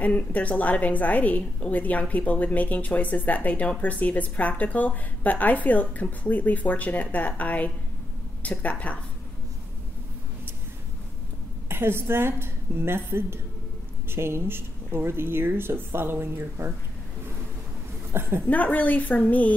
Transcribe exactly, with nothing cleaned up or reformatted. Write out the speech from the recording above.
And there's a lot of anxiety with young people with making choices that they don't perceive as practical. But I feel completely fortunate that I took that path. Has that method changed over the years of following your heart? Not really for me.